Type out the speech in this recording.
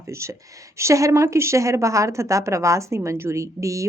છે. શહેરમાં કે શહેર બહાર થતા પ્રવાસની મંજૂરી ડીઈઓ.